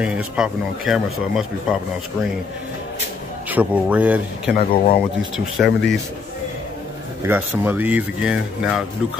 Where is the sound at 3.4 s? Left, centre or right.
Centre.